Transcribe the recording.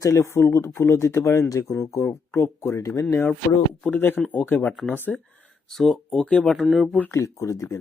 চাইলে ফুলও দিতে পারেন, যে কোনো ক্রপ করে দিবেন। নেওয়ার পরে উপরে দেখেন ওকে বাটন আছে, সো ওকে বাটনের উপর ক্লিক করে দিবেন।